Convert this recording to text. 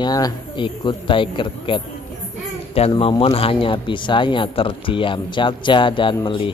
Ikut Tiger Cat dan Momon hanya bisanya terdiam saja dan melihat.